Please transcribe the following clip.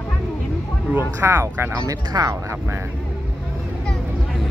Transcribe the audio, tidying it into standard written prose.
รวงข้าวการเอาเม็ดข้าวนะครับมา